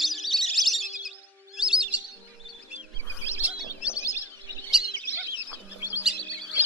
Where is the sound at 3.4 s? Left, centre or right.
Right.